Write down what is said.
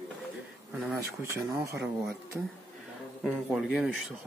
Mana shu ko'chani oxiri bo'lyapti. O'ng qo'lga yana uchta.